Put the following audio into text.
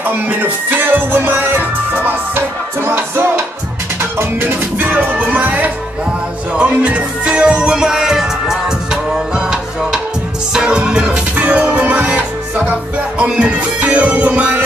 I'm in the field with my ex. To my zone. I'm in the field with my ex. I'm in the field with my ex. Said I'm in the field with my ex. I'm in the field with my ex.